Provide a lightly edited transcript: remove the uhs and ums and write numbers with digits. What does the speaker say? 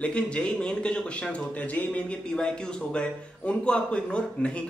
लेकिन JEE main के जो क्वेश्चंस होते हैं, जेईई मेन के PYQs हो गए, उनको आपको इग्नोर नहीं।